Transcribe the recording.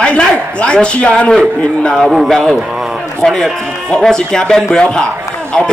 来来，我需要安慰，恁老母较好，看你，我是惊免袂晓拍。后。